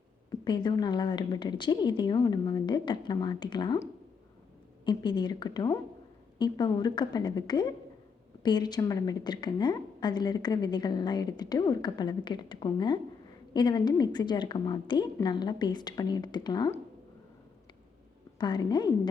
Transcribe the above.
இப்போ இதுவும் நல்லா வறுபட்டுடுச்சு. இதையும் நம்ம வந்து தட்டில் மாற்றிக்கலாம். இப்போ இது இருக்கட்டும். இப்போ ஒரு கப் அளவுக்கு பேரிச்சம்பழம் எடுத்துருக்கேங்க. அதில் இருக்கிற விதைகள்லாம் எடுத்துகிட்டு ஒரு கப் அளவுக்கு எடுத்துக்கோங்க. இதை வந்து மிக்ஸி ஜாருக்கு மாற்றி நல்லா பேஸ்ட் பண்ணி எடுத்துக்கலாம். பாருங்கள், இந்த